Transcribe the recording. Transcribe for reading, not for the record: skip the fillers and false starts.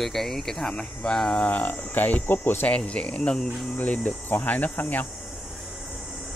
Cái thảm này và cái cốp của xe thì sẽ nâng lên được có hai nấc khác nhau.